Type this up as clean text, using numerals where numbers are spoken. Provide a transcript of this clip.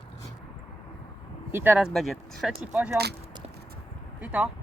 I teraz będzie trzeci poziom. I to.